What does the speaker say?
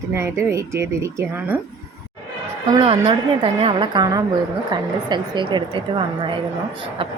ായിട്ട് wait ചെയ്തിരിക്കുകയാണ്. നമ്മൾ വന്നുടനെ തന്നെ അവളെ കാണാൻ പോയിരുന്നു. കണ്ട് സെൽഫിയൊക്കെ എടുത്തിട്ട് വന്നായിരുന്നു.